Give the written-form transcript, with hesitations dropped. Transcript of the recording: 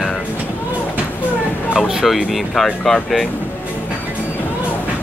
I will show you the entire carb day.